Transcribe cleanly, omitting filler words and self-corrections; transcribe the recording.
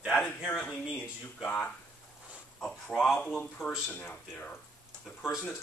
That inherently means you've got a problem person out there. The person that's